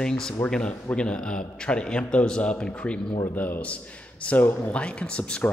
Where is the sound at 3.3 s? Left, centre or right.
Left.